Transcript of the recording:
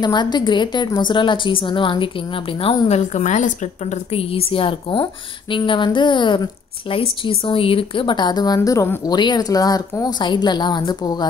இந்த மாதிரி கிரேட்டட் mozzarella cheese வந்து வாங்கிக்கிங்க அப்படின்னா உங்களுக்கு மேலே ஸ்ப்ரெட் பண்ணுறதுக்கு ஈஸியாக இருக்கும். நீங்கள் வந்து ஸ்லைஸ் சீஸும் இருக்குது, பட் அது வந்து ரொம்ப ஒரே இடத்துல தான் இருக்கும், சைட்லலாம் வந்து போகாது.